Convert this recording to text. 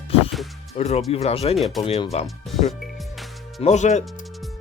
Pff, robi wrażenie, powiem wam. Może.